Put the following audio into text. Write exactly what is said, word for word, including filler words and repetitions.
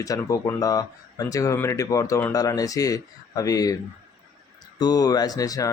చనిపోకుండా మంచిగా ఇమ్యూనిటీ పవర్తో ఉండాలనేసి అవి టూ వ్యాక్సినేషన్.